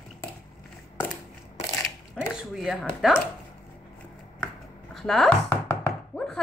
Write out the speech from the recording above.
غير شوية هكذا خلاص.